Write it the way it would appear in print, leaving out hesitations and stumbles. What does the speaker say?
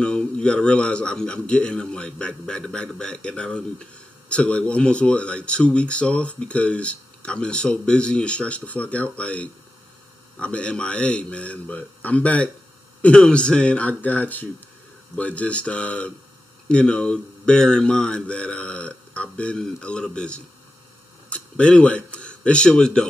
You got to realize I'm getting them like back to back to back to back, and I done took like almost what, like 2 weeks off because I've been so busy and stressed the fuck out. Like, I've been MIA, man, but I'm back. You know what I'm saying? I got you. But just, bear in mind that I've been a little busy. But anyway, this shit was dope.